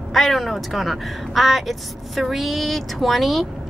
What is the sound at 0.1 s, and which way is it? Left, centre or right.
A woman's voice, centre.